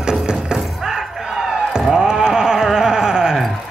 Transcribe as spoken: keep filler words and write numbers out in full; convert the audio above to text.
All right.